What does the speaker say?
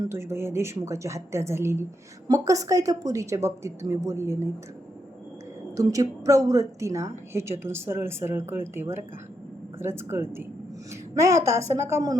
संतोष भैया देशमुखाची हत्या झालेली, मग कसं काय त्या पुरीच्या बाबतीत तुम्ही बोलले नाहीत? तुमची प्रवृत्ती ना ह्याच्यातून सरळ सरळ कळते बरं का, खरंच कळते. नाही आता असं नका म्हणू.